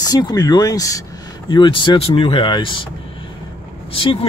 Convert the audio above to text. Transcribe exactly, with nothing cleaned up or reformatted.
cinco milhões e oitocentos mil reais. cinco.